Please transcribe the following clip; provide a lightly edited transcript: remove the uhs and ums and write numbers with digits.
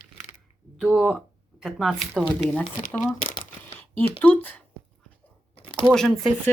До 15.11. І тут кожен цей.